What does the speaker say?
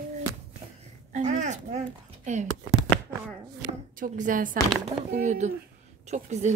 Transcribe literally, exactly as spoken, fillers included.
Anneciğim. Evet. Çok güzel salladım. Uyudu. Çok güzel.